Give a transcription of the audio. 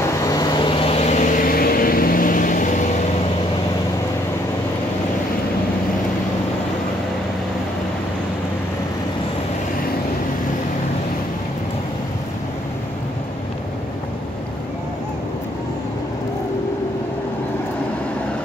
(no speech)